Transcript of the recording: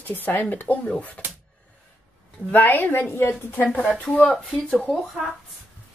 Sein mit Umluft. Weil, wenn ihr die Temperatur viel zu hoch habt,